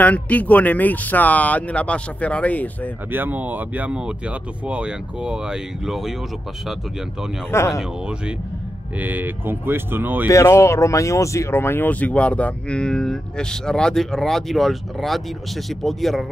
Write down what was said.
Antigone messa nella bassa ferrarese. Abbiamo tirato fuori ancora il glorioso passato di Antonio Romagnosi e con questo noi... Però Romagnosi, guarda, radilo, se si può dire.